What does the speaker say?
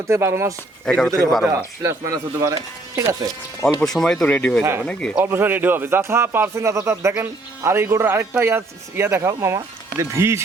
থেকে 12 মাস। 11 থেকে 12 মাস। Plus minus হতে পারে, ঠিক আছে। অল্প সময় তো রেডি হয়ে যাবে নাকি? অল্প সময় রেডি হবে। যথা পার্সেন্ট যথা দেখেন। আর এই গরুর আরেকটা ইয়া দেখাও মামা, যে ভি।